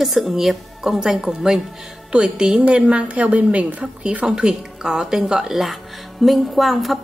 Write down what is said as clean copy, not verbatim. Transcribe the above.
Sự nghiệp, công danh của mình. Tuổi Tý nên mang theo bên mình pháp khí phong thủy có tên gọi là Minh Quang Pháp.